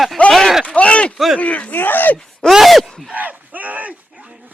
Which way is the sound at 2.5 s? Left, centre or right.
Centre.